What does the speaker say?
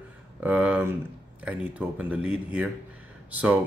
I need to open the lid here. So.